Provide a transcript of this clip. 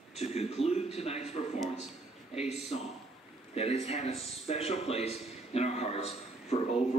To conclude tonight's performance, a song that has had a special place in our hearts for over